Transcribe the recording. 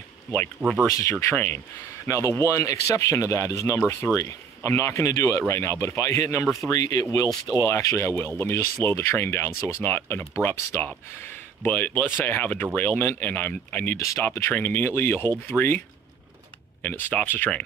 like reverses your train. Now, the one exception to that is number 3. I'm not going to do it right now, but if I hit number 3, it will, well, actually I will. Let me just slow the train down so it's not an abrupt stop. But let's say I have a derailment and I need to stop the train immediately. You hold 3 and it stops the train.